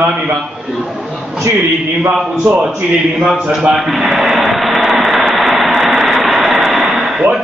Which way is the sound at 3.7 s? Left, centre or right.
Centre.